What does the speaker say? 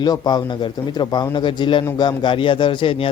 જિલ્લો ભાવનગર. તો મિત્રો, ભાવનગર જિલ્લાનું ગામ ગારિયાધાર છે, ત્યાં.